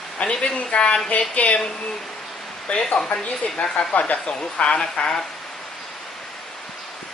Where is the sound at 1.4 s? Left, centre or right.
Left.